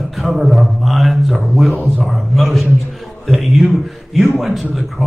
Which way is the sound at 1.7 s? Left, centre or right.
Right.